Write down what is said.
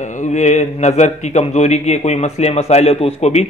नज़र की कमज़ोरी के कोई मसले मसाइल हो तो उसको भी।